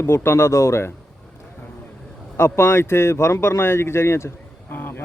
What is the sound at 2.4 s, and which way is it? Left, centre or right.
Speech, left.